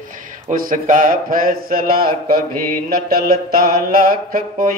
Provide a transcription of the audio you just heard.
उसका फैसला कभी न टलता लाख कोई।